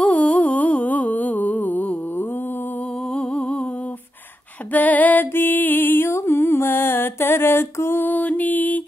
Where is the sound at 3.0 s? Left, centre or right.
Left.